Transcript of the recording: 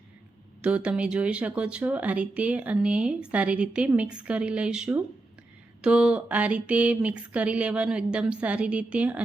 તો તમે જોઈ શકો છો આ રીતે, અને સારી રીતે મિક્સ કરી લઈશું. તો આ રીતે મિક્સ કરી લેવાનું એકદમ સારી રીતે.